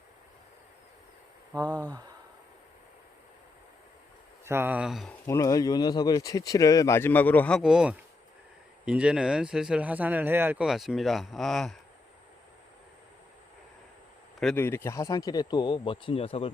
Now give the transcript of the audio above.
자, 오늘 요 녀석을 채취를 마지막으로 하고 이제는 슬슬 하산을 해야 할 것 같습니다. 그래도 이렇게 하산길에 또 멋진 녀석을.